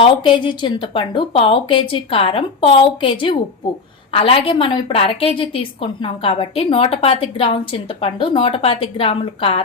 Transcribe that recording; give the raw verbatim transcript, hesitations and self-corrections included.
పావు కేజీ చింతపండు, పావు కేజీ కారం, పావు కేజీ ఉప్పు. అలాగే మనం ఇప్పుడు అర కేజీ తీసుకుంటున్నాం కాబట్టి నూట పాతిక గ్రాముల చింతపండు, నూట పాతిక గ్రాములు కారం.